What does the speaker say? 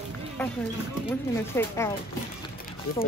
Okay, we're gonna check out.